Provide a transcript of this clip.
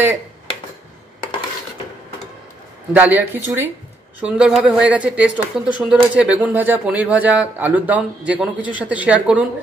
ডালিয়ার খিচুড়ি সুন্দরভাবে হয়ে গেছে, টেস্ট অত্যন্ত সুন্দর হয়েছে। বেগুন ভাজা, পনির ভাজা, আলুর দম, যে কোনো কিছুর সাথে শেয়ার করুন।